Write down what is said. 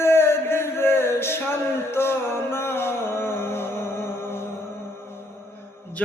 দিবে সান্ত্বনা?